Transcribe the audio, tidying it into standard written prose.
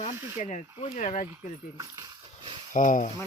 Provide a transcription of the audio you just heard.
आमची चॅनल पोरीला राजी केलं त्यांनी. हां.